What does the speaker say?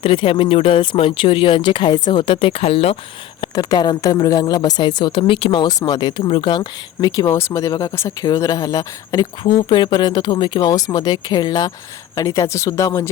तर इथे आम्ही नूडल्स, मंचुरियन जे खायचं होतं ते खाल्लं. तर त्यानंतर मृगांगला बसायचं होतं मिकी माऊसमध्ये. तो मृगांग मिकी माऊसमध्ये बघा कसा खेळून राहिला आणि खूप वेळपर्यंत तो मिकी माऊसमध्ये खेळला आणि त्याचंसुद्धा म्हणजे.